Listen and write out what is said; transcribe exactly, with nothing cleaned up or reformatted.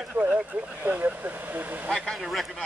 Go ahead, this is K F six J B E. I kind of recognize.